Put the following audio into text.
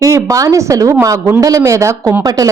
ఈ బానిసలు మా గుండెల మీద కుంపటిల.